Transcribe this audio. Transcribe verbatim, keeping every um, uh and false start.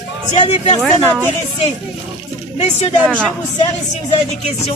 S'il y a des personnes Voilà. intéressées, messieurs, dames, Voilà. je vous sers et si vous avez des questions.